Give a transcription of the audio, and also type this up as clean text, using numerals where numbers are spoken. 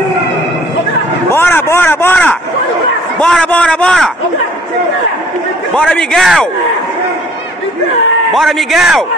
Bora, bora, bora! Bora, bora, bora! Bora, Miguel! Bora, Miguel!